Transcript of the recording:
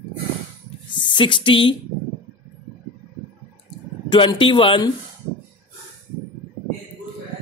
60, 21.